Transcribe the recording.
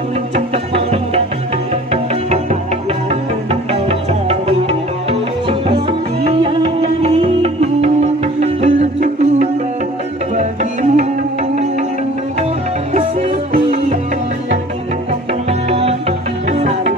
Lincah kepalinggan, apalagi yang kau cari? Cinta setia dariku belum cukup bagimu. Setia menanti engkau pulang.